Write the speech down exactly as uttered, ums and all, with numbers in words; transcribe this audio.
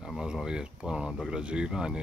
Možemo vidjeti ponovno dograđivanje.